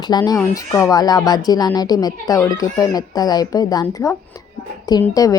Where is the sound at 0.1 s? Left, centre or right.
Centre.